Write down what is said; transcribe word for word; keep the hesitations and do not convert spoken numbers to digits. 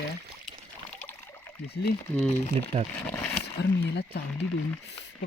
दिसली? नीट टाक. अरे, मी याला चावली दोन.